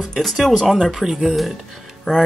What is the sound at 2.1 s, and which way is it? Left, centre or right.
Music, left.